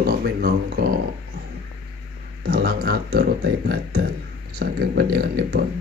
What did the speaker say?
Minangka talang atur utawi badal saking panjenenganipun.